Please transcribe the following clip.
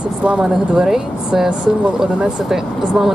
Зламаних дверей – це символ 11 зламаних.